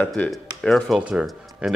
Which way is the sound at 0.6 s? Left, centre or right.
Centre.